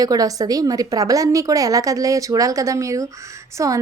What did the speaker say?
కూడా వస్తుంది. మరి ప్రభలన్నీ కూడా ఎలా కదిలాయో చూడాలి కదా మీరు. సో.